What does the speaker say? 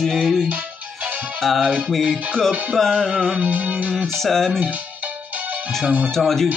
Avec mes copains, on s'amuse. J'ai entendu.